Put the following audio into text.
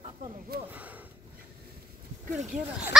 Up on the roof. Gonna get us.